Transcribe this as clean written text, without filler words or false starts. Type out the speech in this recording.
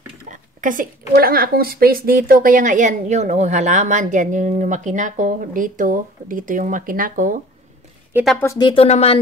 Kasi wala nga akong space dito, kaya nga yan, yun, oh, halaman, diyan yung makina ko, dito yung makina ko. Tapos dito naman.